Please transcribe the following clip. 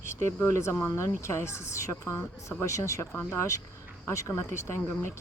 İşte böyle zamanların hikayesi, savaşın şafağında aşk, aşkın ateşten gömlek.